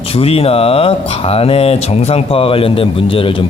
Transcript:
줄이나 관의 정상파와 관련된 문제를 좀